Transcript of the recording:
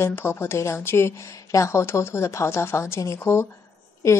跟婆婆怼两句，然后偷偷的跑到房间里哭。日。